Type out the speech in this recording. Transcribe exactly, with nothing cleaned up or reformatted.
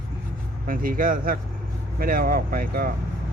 บางทีก็ถ้า ไม่ได้เอาออกไปก็